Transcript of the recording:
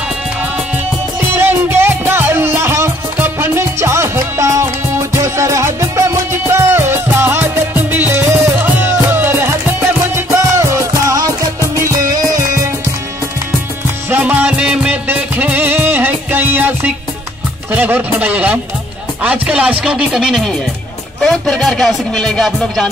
तिरंगे का अल्लाह कफन चाहता हूँ, जो सरहद पे मुझको शहादत मिले, जो सरहद पे मुझको शहादत मिले। जमाने में देखे हैं कई आशिक, जरा गौर फरमाइएगा, आजकल आशिकों की कमी नहीं है, बहुत प्रकार के आशिक मिलेंगे, आप लोग जान।